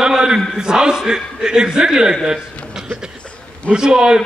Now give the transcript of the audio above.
It's house exactly like that. Musi.